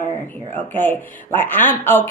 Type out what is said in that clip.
Here, okay? Like, I'm okay.